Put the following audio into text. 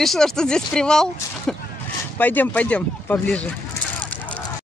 Решила, что здесь привал. Пойдем, пойдем поближе.